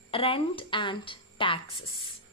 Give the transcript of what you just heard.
Rent and taxes.